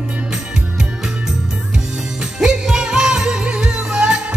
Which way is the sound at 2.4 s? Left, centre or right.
Centre.